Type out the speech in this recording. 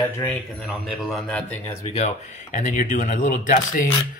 That drink, and then I'll nibble on that thing as we go. And then you're doing a little dusting.